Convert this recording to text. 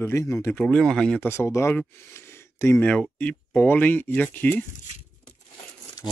Ali, não tem problema, a rainha tá saudável. Tem mel e pólen. E aqui,